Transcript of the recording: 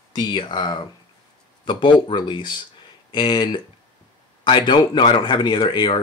the bolt release. And I don't know, I don't have any other AR.